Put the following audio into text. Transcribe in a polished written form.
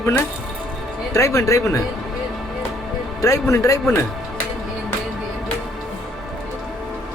பண்ணு, ட்ரை பண்ணு, ட்ரை பண்ணு, ட்ரை பண்ணு, ட்ரை பண்ணு.